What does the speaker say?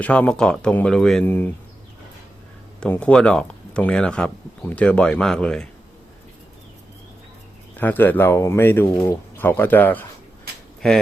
ชอบมาเกาะตรงบริเวณ ตรงขั้วดอกตรงนี้นะครับ ผมเจอบ่อยมากเลย ถ้าเกิดเราไม่ดูเขาก็จะ แพร่